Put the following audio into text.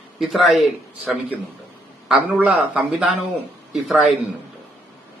Israel ശ്രമിക്കുന്നുണ്ട്. അതിനുള്ള സംവിധാനവും ഇസ്രായേലിനുണ്ട്.